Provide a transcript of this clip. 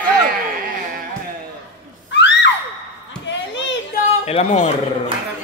¡Qué lindo! El amor.